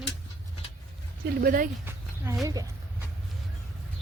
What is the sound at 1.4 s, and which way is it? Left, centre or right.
Speech, right.